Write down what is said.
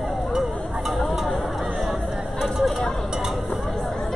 I actually am hungry.